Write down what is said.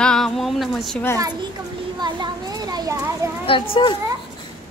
हाँ, ओम नमः शिवाय। काली कमली वाला मेरा यार है। अच्छा।